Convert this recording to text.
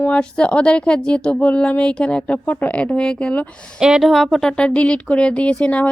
আসছে। ওদের ক্ষেত যেহেতু বললাম, এইখানে একটা ফটো অ্যাড হয়ে গেল। অ্যাড হওয়া ফটোটা ডিলিট করে দিয়েছি, না।